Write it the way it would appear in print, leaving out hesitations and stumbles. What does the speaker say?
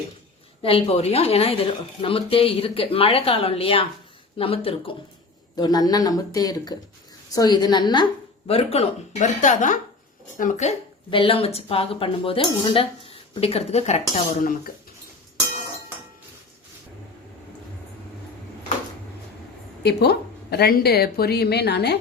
நெல் பொரியும். ஏன்னா இது நமுத்தே இருக்கு, மழை காலம் இல்லையா, நமுத்து இருக்கும். இது நல்லா நமுத்தே இருக்கு. ஸோ இது நல்லா வறுக்கணும். வறுத்தாதான் நமக்கு வெல்லம் வச்சு பாகு பண்ணும்போது உருண்டை பிடிக்கிறதுக்கு கரெக்டாக வரும் நமக்கு. இப்போ ரெண்டு பொரியுமே நான்.